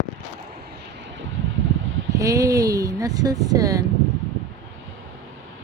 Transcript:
Hey, nasılsın?